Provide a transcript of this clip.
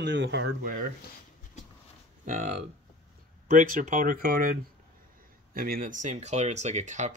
New hardware. Brakes are powder coated. I mean, that same color, it's like a copper.